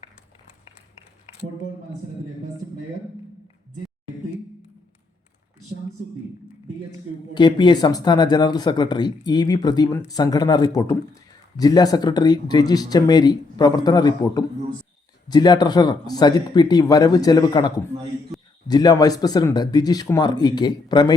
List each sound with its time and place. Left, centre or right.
7.3 s speech: centre
18.7 s speech: centre